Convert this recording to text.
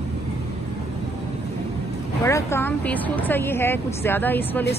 बड़ा काम पीसफुल सा ये है, कुछ ज़्यादा इस वाले।